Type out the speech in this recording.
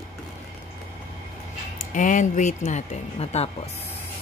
And wait natin matapos.